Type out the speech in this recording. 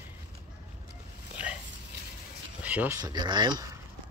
Все, собираем.